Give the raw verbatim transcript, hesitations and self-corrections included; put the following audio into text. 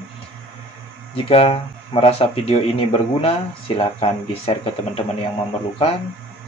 Jika merasa video ini berguna, silakan di-share ke teman-teman yang memerlukan.